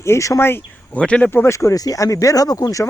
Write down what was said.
এই সময় হোটেলে প্রবেশ করেছি, আমি বের হব কোন সময়?